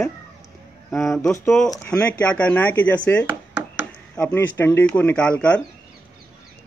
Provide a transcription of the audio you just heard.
दोस्तों हमें क्या करना है कि जैसे अपनी स्टंडी को निकाल कर।